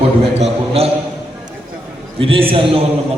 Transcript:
కాకుండా విదేశాల్లో ఉన్న మన